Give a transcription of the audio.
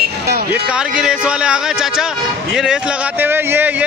ये कार की रेस वाले आ गए चाचा, ये रेस लगाते हुए ये।